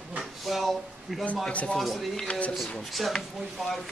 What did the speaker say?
Well, then my Except for one. Except for velocity is one. 7.5.